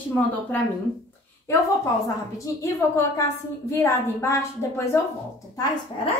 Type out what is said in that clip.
Mandou pra mim. Eu vou pausar rapidinho e vou colocar assim, virado embaixo, depois eu volto, tá? Espera.